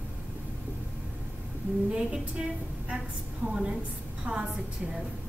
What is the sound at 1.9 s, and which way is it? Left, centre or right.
A woman's voice, centre.